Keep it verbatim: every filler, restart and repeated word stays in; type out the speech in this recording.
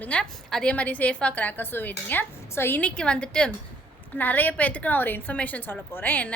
அதே மாதிரி சேஃபாக கிராக்கர்ஸும் வெடிங்க. ஸோ இன்றைக்கி வந்துட்டு நிறைய பேர்த்துக்கு நான் ஒரு இன்ஃபர்மேஷன் சொல்ல போகிறேன். என்ன?